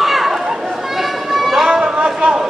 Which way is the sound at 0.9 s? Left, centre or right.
Centre.